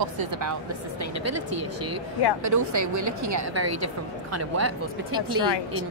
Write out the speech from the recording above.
Bosses about the sustainability issue, but also we're looking at a very different kind of workforce, particularly in